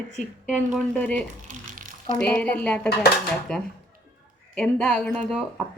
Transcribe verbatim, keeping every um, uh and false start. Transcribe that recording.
Chicken കൊണ്ടൊരു പേരില്ലാത്ത കറി ഉണ്ടാക്കാം. എന്താകണതോ.